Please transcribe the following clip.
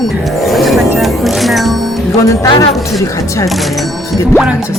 반짝반짝 보이시나요? 이거는 딸하고 둘이 같이 할 거예요. 두 개 다 맞춰서.